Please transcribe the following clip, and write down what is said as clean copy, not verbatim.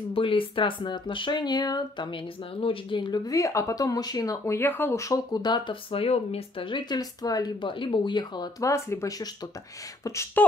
Были страстные отношения, там, я не знаю, ночь, день любви, а потом мужчина уехал, ушел куда-то в свое место жительства, либо уехал от вас, либо еще что-то. Вот что